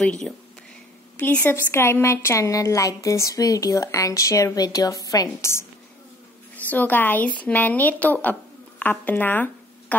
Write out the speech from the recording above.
Video. Please subscribe my channel, like this video and share with your friends. So guys, मैंने तो अपना